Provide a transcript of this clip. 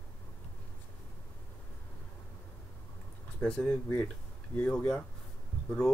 Specific weight ये हो गया रो।